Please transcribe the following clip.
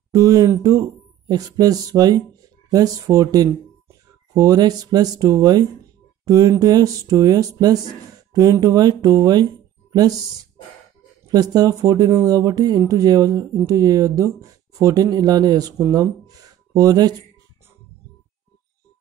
2 into x plus y plus 14, 4x plus 2y, 2 into x 2x plus 2 into y 2y plus తర్వాత 14 ఉంది కాబట్టి into చేయొద్దు, 14 ఇలానే వేసుకుందాం. 4x.